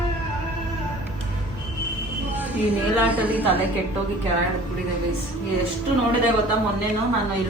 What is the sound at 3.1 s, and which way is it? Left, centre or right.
Speech, centre.